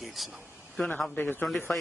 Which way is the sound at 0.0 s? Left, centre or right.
Centre.